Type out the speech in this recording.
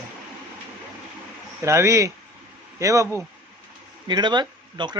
रावी, हे बाबू, इकडे बघ, डॉक्टर.